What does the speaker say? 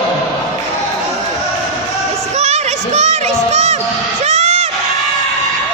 Score! Score! Score! Shot!